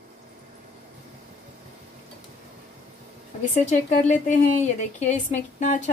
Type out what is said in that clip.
अब इसे चेक कर लेते हैं। ये देखिए इसमें कितना अच्छा